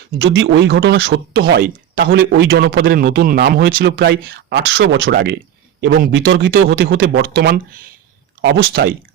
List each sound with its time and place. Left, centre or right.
0.2 s speech: right